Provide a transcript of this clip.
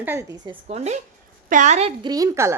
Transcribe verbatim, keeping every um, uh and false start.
అది తీసేసుకోండి. Parrot green colour.